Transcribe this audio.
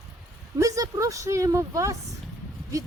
Ми запрошуємо вас.